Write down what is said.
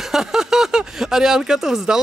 Arianka to vzdala.